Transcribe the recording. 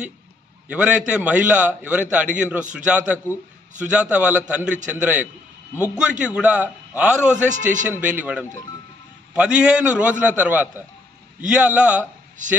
ఎవరైతే మహిళ ఎవరైతే అడిగినరో సుజాతకు, సుజాత వాళ్ళ తండ్రి చంద్రయ్యకు, ముగ్గురికి కూడా ఆ రోజే స్టేషన్ బెయిల్ ఇవ్వడం జరిగింది. 15 రోజుల తర్వాత ఇవాళ.